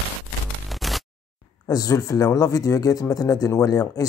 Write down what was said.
Azul fell-awen, la vidéo-agi aytmaten ad nwali.